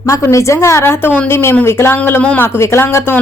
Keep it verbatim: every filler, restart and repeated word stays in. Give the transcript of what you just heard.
మాకు నిజంగా అర్హత ఉంది, మేము వికలాంగులము, మాకు వికలాంగత్వం.